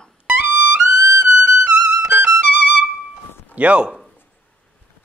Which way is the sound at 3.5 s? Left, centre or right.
Right.